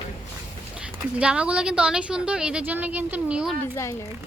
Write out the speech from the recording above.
জামাগুলো কিন্তু অনেক সুন্দর, ঈদের জন্য কিন্তু নিউ ডিজাইনার।